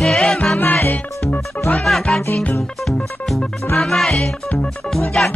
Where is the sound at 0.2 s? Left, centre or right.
Centre.